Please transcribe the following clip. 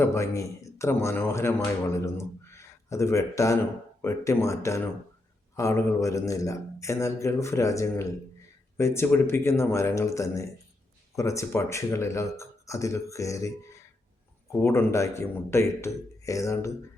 ഭംഗി, എത്ര മനോഹരമായി വളരുന്നു. അത് വെട്ടാനോ വെട്ടി മാറ്റാനോ ആളുകൾ വരുന്നില്ല. എന്നാൽ ഗൾഫ് രാജ്യങ്ങളിൽ വെച്ച് പിടിപ്പിക്കുന്ന മരങ്ങൾ തന്നെ കുറച്ച് പക്ഷികളെല്ലാം അതിൽ കയറി കൂടുണ്ടാക്കി മുട്ടയിട്ട് ഏതാണ്ട്.